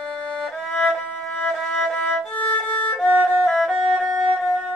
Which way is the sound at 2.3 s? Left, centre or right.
Left.